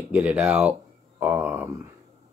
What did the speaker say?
Get it out.